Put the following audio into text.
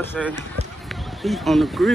He on the grid.